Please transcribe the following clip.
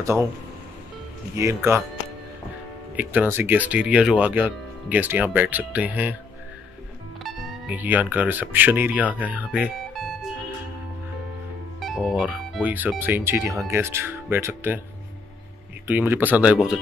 बताऊँ, ये इनका एक तरह से गेस्ट एरिया जो आ गया, गेस्ट यहाँ बैठ सकते हैं। ये इनका रिसेप्शन एरिया आ गया यहाँ पे, और वही सब सेम चीज़, यहाँ गेस्ट बैठ सकते हैं। एक तो ये मुझे पसंद आया बहुत।